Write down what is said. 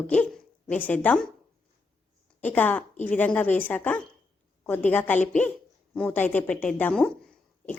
వేసేద్దాం. ఇక ఈ విధంగా వేశాక కొద్దిగా కలిపి మూత అయితే పెట్టేద్దాము. ఇక.